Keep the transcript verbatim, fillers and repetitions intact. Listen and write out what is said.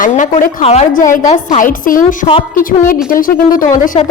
রান্না করে খাওয়ার জায়গা, সাইট সিইং সব কিছু নিয়ে ডিটেলসে কিন্তু তোমাদের সাথে।